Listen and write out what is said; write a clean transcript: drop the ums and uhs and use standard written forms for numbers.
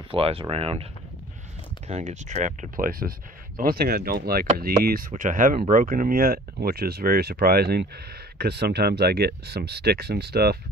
Flies around, kind of gets trapped in places. The only thing I don't like are these, which I haven't broken them yet, which is very surprising because sometimes I get some sticks and stuff.